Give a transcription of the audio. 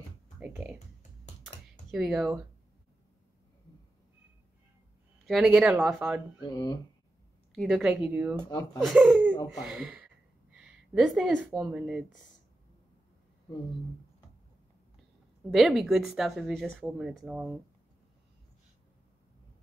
Okay. Here we go. Do you want to get a laugh out? Mm. You look like you do. I'm fine. I'm fine. This thing is 4 minutes. Mm. Better be good stuff if it's just 4 minutes long.